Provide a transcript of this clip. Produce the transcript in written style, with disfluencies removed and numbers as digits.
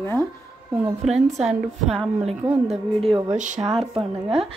உங்கள் friends and ஃபேமிலிக்கும் இந்த வீடியோவை ஷேர் பண்ணுங்கள்.